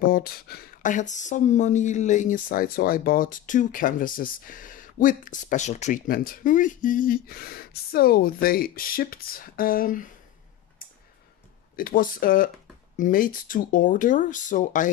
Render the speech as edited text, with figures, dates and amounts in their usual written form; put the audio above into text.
I had some money laying aside, so I bought two canvases with special treatment. So they shipped, it was made to order, so I